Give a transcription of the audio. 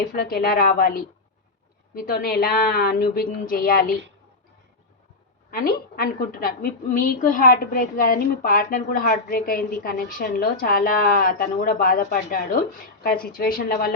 లైఫ్లోకి ఎలా రావాలి, మీతోనే ఎలా న్యూ బిగినింగ్ చేయాలి అని అనుకుంటున్నారు. మీకు హార్ట్ బ్రేక్ కాదని మీ పార్ట్నర్ కూడా హార్ట్ బ్రేక్ అయింది కనెక్షన్లో. చాలా తను కూడా బాధపడ్డాడు అక్కడ సిచ్యువేషన్ల వల్ల.